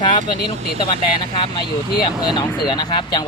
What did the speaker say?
ครับวันนี้ลุงตีตะวันแดงนะครับ มาอยู่ที่อำเภอหนองเสือนะครับจังหวัด